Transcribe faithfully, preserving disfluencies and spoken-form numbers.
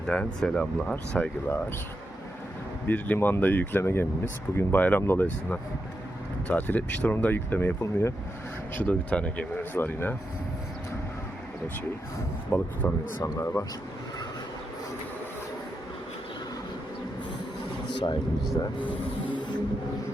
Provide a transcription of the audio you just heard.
Selamlar, saygılar. Bir limanda yükleme gemimiz. Bugün bayram dolayısıyla tatil etmiş durumda, yükleme yapılmıyor. Şurada bir tane gemimiz var yine. Bu da şey, balık tutan insanlar var. Sahilimizde.